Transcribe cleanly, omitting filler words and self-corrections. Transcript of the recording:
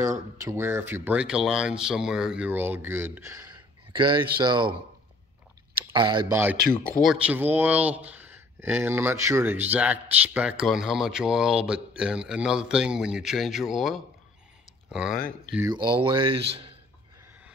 To where if you break a line somewhere, you're all good. Okay, so I buy 2 quarts of oil, and I'm not sure the exact spec on how much oil, but and another thing, when you change your oil, all right, you always